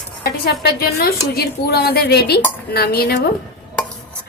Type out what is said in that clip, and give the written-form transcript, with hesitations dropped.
পাটিসাপটার জন্য সুজির পুর আমাদের রেডি, নামিয়ে নেব।